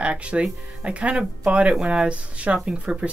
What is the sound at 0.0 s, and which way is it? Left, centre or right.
Speech, right.